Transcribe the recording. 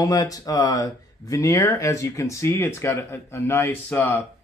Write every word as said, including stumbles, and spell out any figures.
Walnut uh, veneer, as you can see, it's got a, a nice uh,